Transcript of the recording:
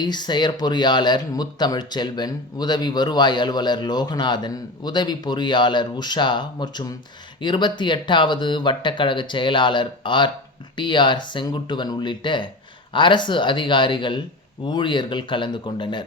செயற்பொறியாளர் முத்தமிழ்ச்செல்வன், உதவி வருவாய் அலுவலர் லோகநாதன், உதவி பொறியாளர் உஷா மற்றும் 28வது வட்டக்கழக செயலாளர் TR Senguttuvan உள்ளிட்ட அரசு அதிகாரிகள், ஊழியர்கள் கலந்து கொண்டனர்.